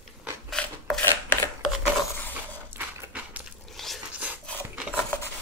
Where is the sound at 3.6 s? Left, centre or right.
Centre.